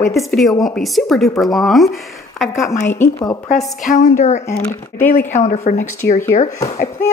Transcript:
This video won't be super duper long. I've got my Inkwell Press calendar and daily calendar for next year here. I plan